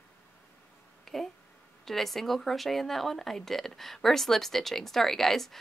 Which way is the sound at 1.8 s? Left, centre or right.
Centre.